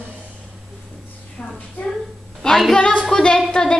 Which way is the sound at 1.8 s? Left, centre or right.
Left.